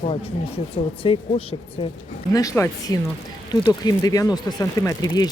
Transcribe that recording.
Бачу, нічого, це оцей кошик, це знайшла ціну. Тут, окрім 90 сантиметрів, є.